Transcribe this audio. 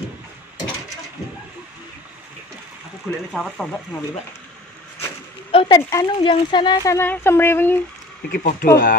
Aku golekne cawet to, Mbak, sing ngambil, Mbak. Oh, tadi anu yang sana sana semriwing. Iki padha.